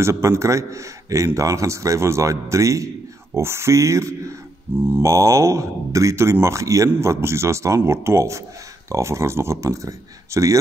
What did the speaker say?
'n punt kry en dan gaan skryf ons daai 3 of 4 maal 3 tot die mag 1, wat mos hier sou staan, word 12. Daarvoor gaan ons nog 'n punt kry. So die